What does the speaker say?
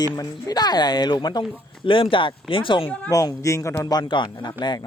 มันไม่ได้อะไรลูกมันต้องเริ่มจากเลี้ยงส่งมงยิง control บอลก่อนอันดับแรก